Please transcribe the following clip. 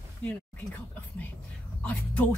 You fucking got it off me. I've thought.